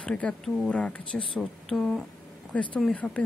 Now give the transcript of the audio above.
Fregatura che c'è sotto, questo mi fa pensare.